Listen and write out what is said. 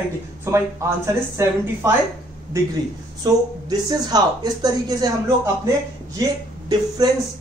So my answer is 75 degree. So this is how, इस तरीके से हम लोग अपने ये डिफरेंस।